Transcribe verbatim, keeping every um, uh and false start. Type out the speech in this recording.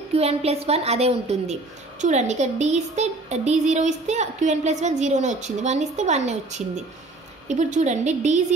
QN plus one అదే ఉంటుంది. చూడండి, ఇక్కడ డి ఇస్తే, డి జీరో ఇస్తే QN plus one జీరోనే వచ్చింది, వన్ ఇస్తే వన్నే వచ్చింది. ఇప్పుడు చూడండి, డి.